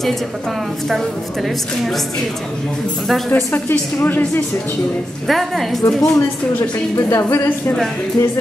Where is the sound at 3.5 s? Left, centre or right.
Left.